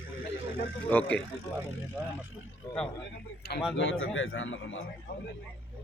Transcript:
Okay.